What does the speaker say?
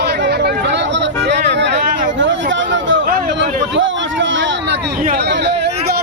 নাকি?